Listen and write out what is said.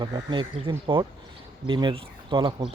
হবে। আপনি 21 দিন পর বিমের তলা খুলতে।